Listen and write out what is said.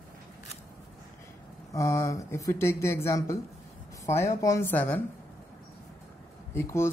If we take the example 5 upon 7 equals